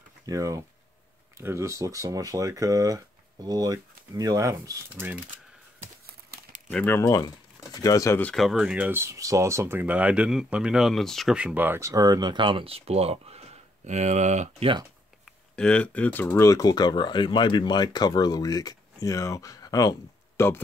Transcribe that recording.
You know, it just looks so much like a little like Neal Adams. I mean, maybe I'm wrong. If you guys have this cover and you guys saw something that I didn't, let me know in the description box or in the comments below. And yeah, it's a really cool cover. It might be my cover of the week. You know, I don't dub